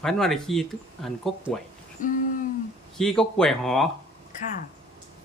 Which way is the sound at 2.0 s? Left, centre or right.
Left.